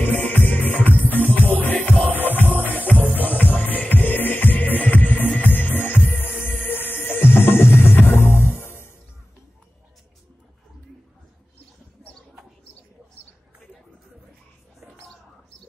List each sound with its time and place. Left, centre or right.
0.0 s music: left